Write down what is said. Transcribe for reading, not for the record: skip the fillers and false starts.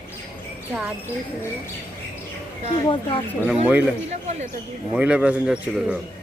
চারজন ছিল না, কি বলতে পারছি না। মানে মহিলা প্যাসেঞ্জার ছিল সব।